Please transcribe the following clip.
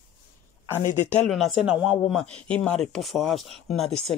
And e dey tell una say na one woman he marry put for house. Una dey.